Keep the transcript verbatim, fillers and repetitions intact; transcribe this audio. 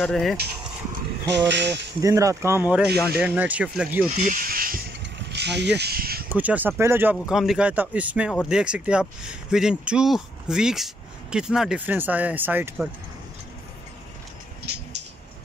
कर रहे हैं और दिन रात काम हो रहे हैं। यहाँ day and night shift लगी होती है। आइए, कुछ अर्सा पहले जो आपको काम दिखाया था इसमें और देख सकते हैं आप with in two weeks कितना डिफरेंस आया है साइट पर।